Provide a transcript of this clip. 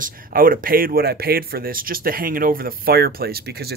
I would have paid what I paid for this just to hang it over the fireplace because